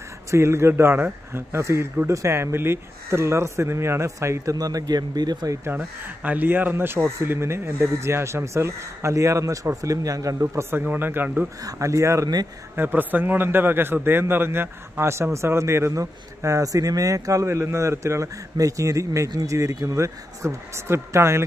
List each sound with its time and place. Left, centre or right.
0.3 s speech: right
4.6 s speech: right
6.2 s a man's voice: right
10.8 s a man's voice: right
11.6 s speech: right
12.7 s a man's voice: right